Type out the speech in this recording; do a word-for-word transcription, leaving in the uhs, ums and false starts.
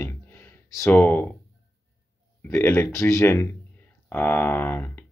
So the electrician uh,